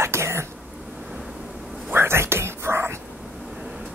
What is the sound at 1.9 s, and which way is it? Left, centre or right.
Whispering, right.